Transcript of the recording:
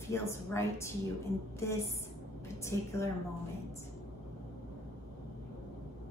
Feels right to you in this particular moment.